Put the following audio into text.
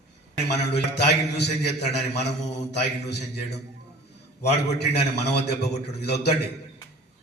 మనం తాగి న్యూస్ ఏం చేస్తాడని మనము తాగి న్యూస్ ఏం చేయడం, వాడు కొట్టిండని మనము దెబ్బ కొట్టడం, ఇది వద్దండి.